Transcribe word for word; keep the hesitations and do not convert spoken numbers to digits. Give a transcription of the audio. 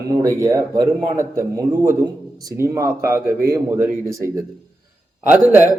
தன்னுடைய வருமானத்தை முழுவதும் சினிமாக்காகவே முதலீடு செய்தது. அதில்.